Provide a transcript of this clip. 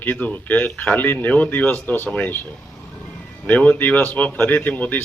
કીધું કે ખાલી 90 દિવસનો સમય છે, 90 દિવસમાં ફરીથી મોદી.